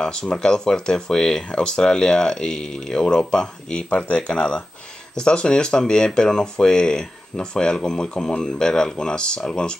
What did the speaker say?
Su mercado fuerte fue Australia y Europa y parte de Canadá. Estados Unidos también, pero no fue algo muy común ver algunos.